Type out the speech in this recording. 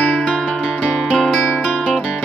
(no speech)